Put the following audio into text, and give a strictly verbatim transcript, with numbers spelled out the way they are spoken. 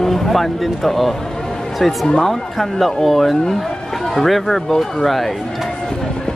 Fun din to, oh. So it's Mount Kanlaon Riverboat Ride.